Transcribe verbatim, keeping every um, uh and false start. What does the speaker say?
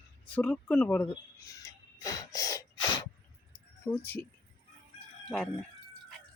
சுருக்குன்னு போடுது பூச்சி பாருங்க.